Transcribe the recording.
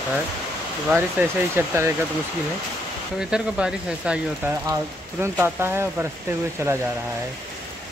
है। तो बारिश ऐसे ही चलता रहेगा तो मुश्किल है। तो इधर का बारिश ऐसा ही होता है, तुरंत आता है और बरसते हुए चला जा रहा है।